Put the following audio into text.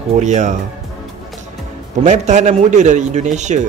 Korea. Pemain pertahanan muda dari Indonesia,